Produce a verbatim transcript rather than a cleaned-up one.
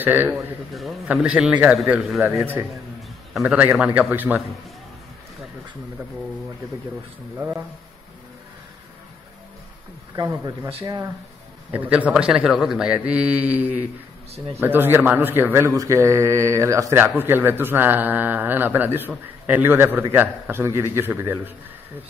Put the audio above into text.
Από αρκετό καιρό. Θα μιλήσεις ελληνικά επιτέλους δηλαδή, έτσι. Ναι, ναι, ναι. Μετά τα γερμανικά που έχεις μάθει. Θα παίξουμε μετά από αρκετό καιρό στην Ελλάδα. Κάνουμε προετοιμασία. Επιτέλους θα πάρεις ένα χειροκρότημα, γιατί Συνέχεια. Με τόσους Γερμανούς και Βέλγους και Αυστριακούς και Ελβετούς να είναι απέναντί σου, ε, λίγο διαφορετικά. Θα σου είναι και οι δικοί σου επιτέλους. Έτσι.